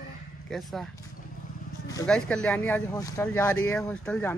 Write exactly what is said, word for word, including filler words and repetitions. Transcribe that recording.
कैसा? तो गाइस कल्याणी आज हॉस्टल जा रही है। हॉस्टल जाने।